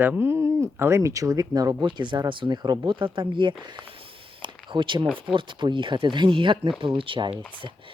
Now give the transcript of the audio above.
Але мій чоловік на роботі, зараз у них робота там є. Хочемо в порт поїхати, да ніяк не виходить.